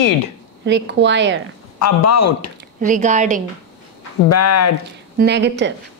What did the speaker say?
Require. About. Regarding. Bad. Negative.